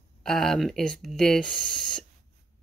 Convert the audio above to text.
Is this